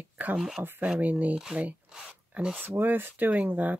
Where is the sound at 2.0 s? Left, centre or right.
Right.